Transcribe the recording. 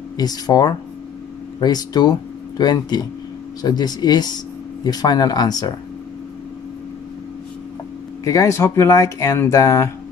is 4 raised to 20. So this is the final answer. Okay guys, hope you like, and